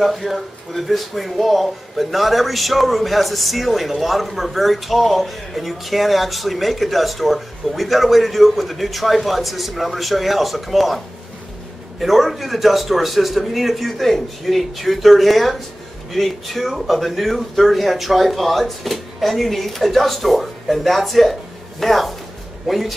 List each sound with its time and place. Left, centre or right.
0.0 s speech: centre
12.0 s speech: centre